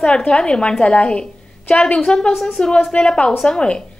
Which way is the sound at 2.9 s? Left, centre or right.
Left.